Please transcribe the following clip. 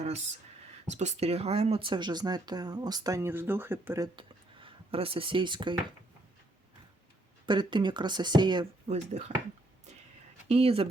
Зараз спостерігаємо, це вже, знаєте, останні вздохи перед тим, як Росія виздихає. І